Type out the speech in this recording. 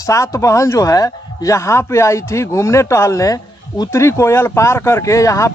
सात बहन जो है यहाँ पे आई थी घूमने टहलने, उत्तरी कोयल पार करके यहाँ।